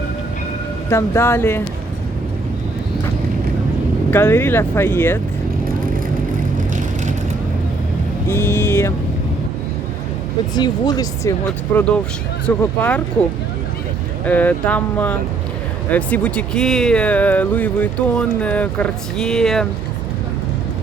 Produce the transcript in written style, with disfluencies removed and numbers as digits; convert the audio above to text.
Там далі Галері Лафаєт. І по цій вулиці, от впродовж цього парку, там всі бутіки Louis Vuitton, Cartier.